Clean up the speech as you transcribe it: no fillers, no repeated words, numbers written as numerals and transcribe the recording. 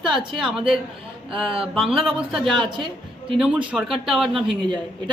আছে আমাদের বাংলার অবস্থা যা আছে, তৃণমূল সরকারটা আবার না ভেঙে যায়, এটা।